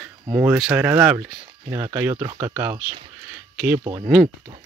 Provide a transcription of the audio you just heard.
Muy desagradables. Miren, acá hay otros cacaos. Qué bonito.